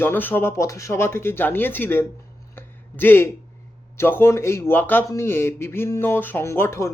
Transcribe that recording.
জনসভা পথসভা থেকে জানিয়েছিলেন যে যখন এই ওয়াকফ নিয়ে বিভিন্ন সংগঠন।